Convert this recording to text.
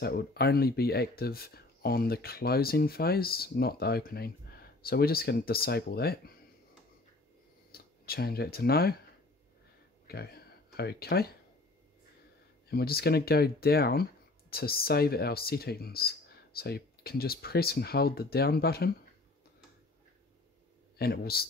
So it would only be active on the closing phase, not the opening. So we're just going to disable that. Change that to no. Go OK. And we're just going to go down to save our settings. So you can just press and hold the down button and it will